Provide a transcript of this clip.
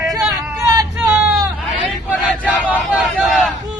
हक्काचं. कोणाच्या बापाचं.